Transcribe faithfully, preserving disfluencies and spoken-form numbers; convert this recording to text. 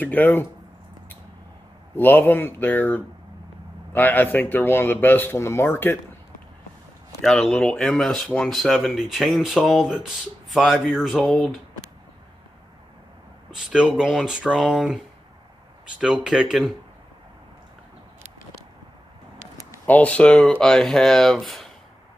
Ago. Love them. They're, I, I think they're one of the best on the market. Got a little M S one seventy chainsaw that's five years old. Still going strong, still kicking. Also, I have